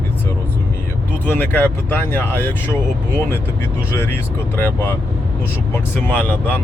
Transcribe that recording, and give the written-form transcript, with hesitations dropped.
Це розуміє. Тут виникає питання: а якщо обгони тобі дуже різко треба, ну, щоб максимально, да,